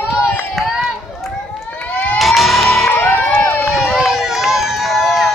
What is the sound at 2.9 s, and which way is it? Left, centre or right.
Run, left.